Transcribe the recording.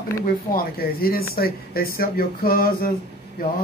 With fornicators. He didn't say except your cousins, your